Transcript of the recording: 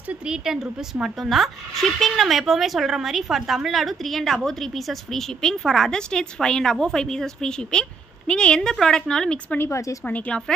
310 rupees மட்டும்தான். Shipping நம்ம எப்போவுமே சொல்கிற மாதிரி for Tamil Nadu 3 and above 3 pieces free shipping. For other states 5 and above 5 pieces free shipping. நீங்கள் எந்த ப்ராடக்ட்னாலும் மிக்ஸ் பண்ணி பர்ச்சேஸ் பண்ணிக்கலாம்.